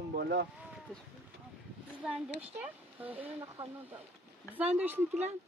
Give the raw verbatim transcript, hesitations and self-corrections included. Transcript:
بالا. زندوشته؟ اینو خانم داد. زندوشت کلان؟